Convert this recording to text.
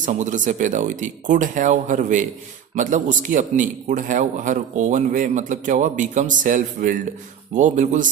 समुद्र से पैदा हुई थी। Could have her वे मतलब उसकी अपनी, could have her own way मतलब क्या हुआ, become self willed, वो बिल्कुल।